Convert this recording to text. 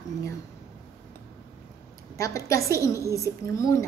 Niyo. Dapat kasi iniisip nyo muna.